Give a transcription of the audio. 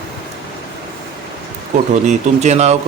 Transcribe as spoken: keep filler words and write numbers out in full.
कोठोनी. तुमचें नाव?